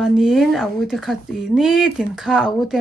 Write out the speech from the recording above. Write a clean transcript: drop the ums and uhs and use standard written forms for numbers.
Chuanin a u te kha ih nitin kha a u te.